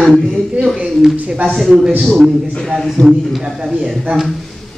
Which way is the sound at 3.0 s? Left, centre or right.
Left.